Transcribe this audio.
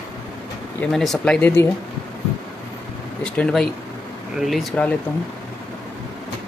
ये मैंने सप्लाई दे दी है, stand by release करा लेता हूँ।